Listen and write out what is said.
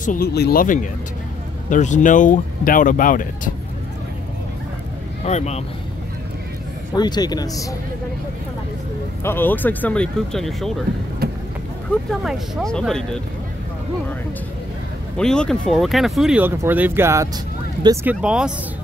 Absolutely loving it. There's no doubt about it. All right, Mom. Where are you taking us? You're gonna hit somebody, please. Uh-oh, it looks like somebody pooped on your shoulder. Pooped on my shoulder? Somebody did. All right. What are you looking for? What kind of food are you looking for? They've got Biscuit Boss.